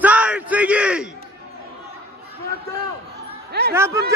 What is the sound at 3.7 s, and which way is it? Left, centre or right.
Speech, centre.